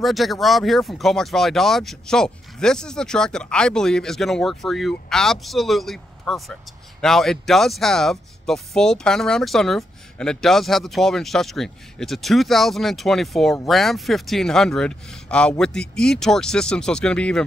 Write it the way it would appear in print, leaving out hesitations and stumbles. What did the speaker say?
Red Jacket Rob here from Comox Valley Dodge. So this is the truck that I believe is going to work for you absolutely perfect. Now it does have the full panoramic sunroof and it does have the 12-inch touchscreen. It's a 2024 Ram 1500 with the eTorque system, so it's going to be even